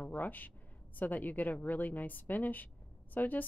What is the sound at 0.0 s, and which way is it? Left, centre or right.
A woman's voice, left.